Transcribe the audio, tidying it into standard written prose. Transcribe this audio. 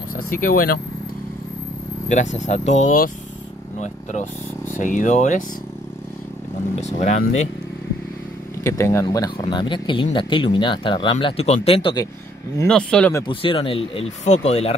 Así que bueno, gracias a todos nuestros seguidores. Les mando un beso grande y que tengan buena jornada. Mirá qué linda, qué iluminada está la Rambla. Estoy contento que no solo me pusieron el foco de la